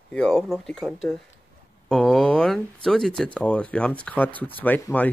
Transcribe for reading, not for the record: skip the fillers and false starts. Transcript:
Hier auch noch die Kante. Und so sieht's jetzt aus. Wir haben es gerade zu zweit mal